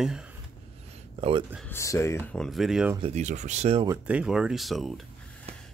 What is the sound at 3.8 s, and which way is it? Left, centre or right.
Speech, centre.